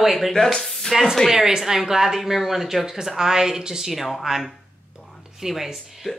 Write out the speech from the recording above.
Wait, but that's hilarious, and I'm glad that you remember one of the jokes because I just, you know, I'm blonde. Anyways.